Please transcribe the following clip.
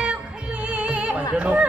ไปเถอะลูก